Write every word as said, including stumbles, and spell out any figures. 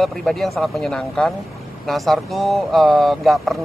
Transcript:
Pribadi yang sangat menyenangkan. Nassar tuh nggak uh, pernah.